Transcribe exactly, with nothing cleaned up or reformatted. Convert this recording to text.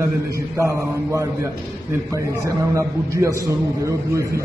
Delle città all'avanguardia del paese, ma è una bugia assoluta. Io ho due figli.